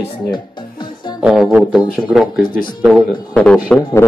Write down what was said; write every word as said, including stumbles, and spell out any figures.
Песни. А, вот, в общем, громкость здесь довольно хорошая.